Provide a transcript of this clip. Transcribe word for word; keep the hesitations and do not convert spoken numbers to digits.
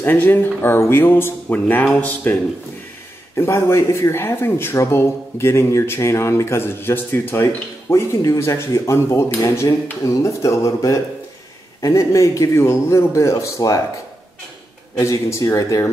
Engine, our wheels would now spin. And by the way, if you're having trouble getting your chain on because it's just too tight, what you can do is actually unbolt the engine and lift it a little bit, and it may give you a little bit of slack, as you can see right there.